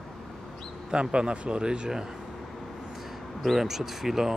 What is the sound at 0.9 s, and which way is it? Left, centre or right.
Speech, right.